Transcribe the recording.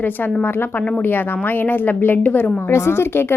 வச்சு அந்த மாதிரிலாம் பண்ண முடியாதாமா, ஏன்னா இதில் பிளட் வருமா. ப்ரொசீஜர் கேட்குற.